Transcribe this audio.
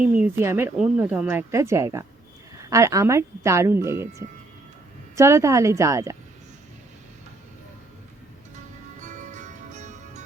মিউজিয়ামের অন্যতম একটা জায়গা, আর আমার দারুণ লেগেছে। চলো তাহলে যাওয়া যাক।